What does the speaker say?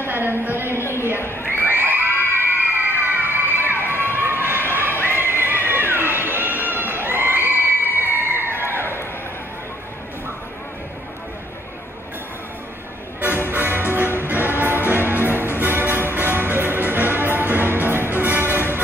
Tarantola Emilia.